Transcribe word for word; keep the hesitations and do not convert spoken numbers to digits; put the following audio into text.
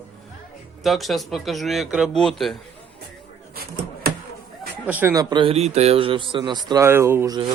Так, сейчас покажу, як работає. Машина прогріта, я вже все настраював, уже.